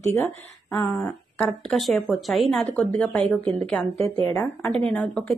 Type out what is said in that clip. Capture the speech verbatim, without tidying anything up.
కొద్దిగా కరెక్ట్గా షేప్ వచ్చాయి. నాది కొద్దిగా పైకి కిందకి అంతే తేడా. అంటే నేను ఒక.